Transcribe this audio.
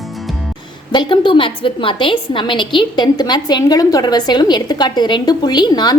Welcome to Maths with Mathesh. நம்ம இன்னைக்கு 10th maths எண்களும் தொடர்வரிசைகளும் எடுத்துக்காட்டு 2.4.